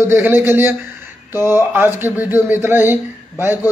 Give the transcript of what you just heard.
देखने के लिए। तो आज के वीडियो में इतना ही। भाई को।